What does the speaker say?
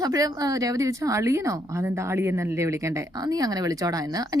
അപ്പോഴും രേവതി ചോദിച്ചു, അളിയനോ? അതെന്താ അളിയനല്ലേ വിളിക്കണ്ടേ? നീ അങ്ങനെ വിളിച്ചോടാ എന്ന്.